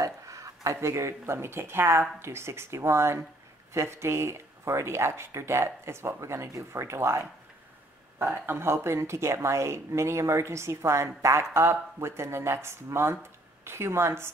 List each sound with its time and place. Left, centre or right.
0.0 s speech: right